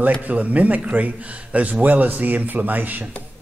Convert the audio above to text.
Molecular mimicry as well as the inflammation.